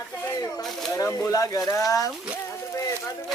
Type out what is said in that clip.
गरम बोला गरम.